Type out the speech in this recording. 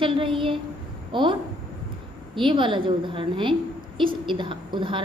चल रही है। और ये वाला जो उदाहरण है, इस उदाहरण।